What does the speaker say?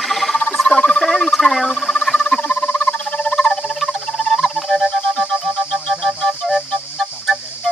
It's like a fairy tale.